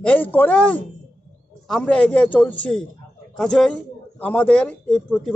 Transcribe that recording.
এই করেই আমরা এগিয়ে চলছি। কাজেই আমাদের এই প্রতি।